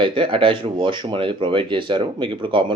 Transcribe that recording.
అయితే attached washroom అనేది provide చేశారు. మీకు ఇప్పుడు కామన్.